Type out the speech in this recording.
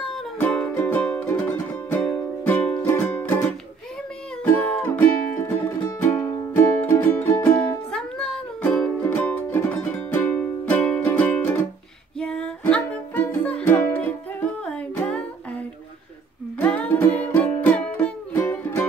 Not alone. Leave me alone. 'Cause I'm not alone. Yeah, I've got friends that help me through. I'd rather be with them than you.